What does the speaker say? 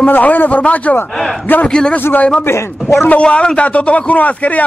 Madaxweyne Farmaajoba garabkii laga sugaayey ma bixin. War ma waalantaa 7000 oo askariya.